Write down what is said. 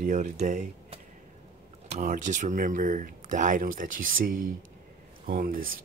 Video today. Just remember the items that you see on this.